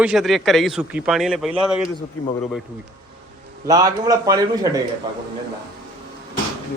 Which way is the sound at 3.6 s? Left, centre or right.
Centre.